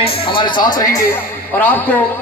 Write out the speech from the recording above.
हमारे साथ रहेंगे और आपको।